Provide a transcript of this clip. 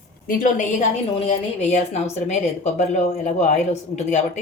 దీంట్లో నెయ్యి కానీ నూనె కానీ వేయాల్సిన అవసరమే లేదు. కొబ్బరిలో ఎలాగో ఆయిల్ ఉంటుంది కాబట్టి.